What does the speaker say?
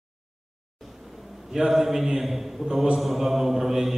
Я от имени руководства Главного управления.